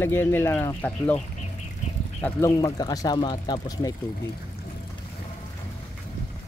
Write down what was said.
Lagyan nila ng tatlo. Tatlong magkakasama tapos may tubig.